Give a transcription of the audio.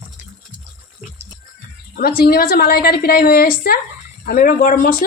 আমার চিংড়ি মাছের মালাইকারি প্রায় হয়ে এসছে। আমি এবার গরম মশলা।